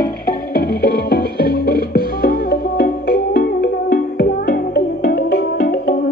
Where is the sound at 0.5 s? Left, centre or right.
Left.